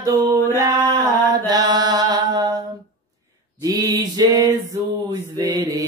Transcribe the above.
Dourada de Jesus verei.